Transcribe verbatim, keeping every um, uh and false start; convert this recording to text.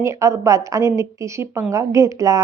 अरबाज आणि निक्कीशी पंगा घेतला.